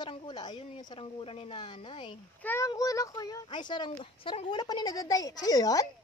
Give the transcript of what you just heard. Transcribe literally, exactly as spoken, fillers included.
Saranggola. Ayun yung saranggola ni nanay. Saranggola ko yun. Ay, sarang, saranggola pa ni Nadaday. Sa'yo yan?